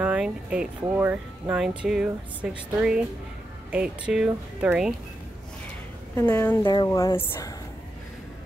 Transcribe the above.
9 8 4 9 2 6 3 8 2 3. And then there was